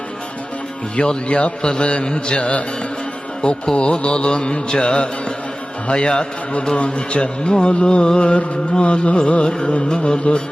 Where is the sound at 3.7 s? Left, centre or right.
Left.